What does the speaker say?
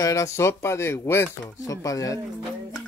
Era sopa de hueso, sopa de...